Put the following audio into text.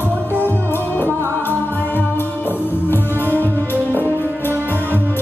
කොටදෝ මායම්.